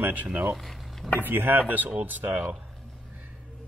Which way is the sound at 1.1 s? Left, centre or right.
Right.